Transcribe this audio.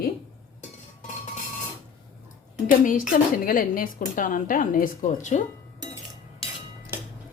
ఇంకా మీ ఇష్టం, శనగలు ఎన్ని వేసుకుంటానంటే అన్ని వేసుకోవచ్చు.